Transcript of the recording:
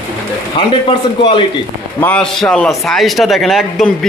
100% quality. মাশাআল্লাহ, সাইজটা দেখেন একদম।